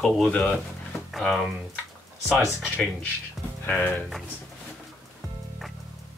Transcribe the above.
Got all the size exchange and.